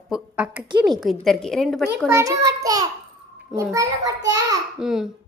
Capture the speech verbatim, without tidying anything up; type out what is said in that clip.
అక్కకి నీకు ఇద్దరికి రెండు పట్టుకొని. ఉమ్.